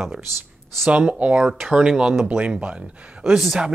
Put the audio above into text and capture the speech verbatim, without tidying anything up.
Others. Some are turning on the blame button. This is happening.